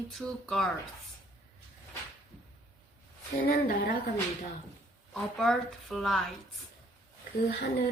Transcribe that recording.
Two girls. 새는 날아갑니다. A bird flies. 그 하늘.